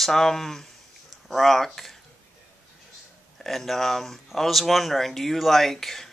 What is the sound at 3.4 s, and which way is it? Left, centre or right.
Speech, centre.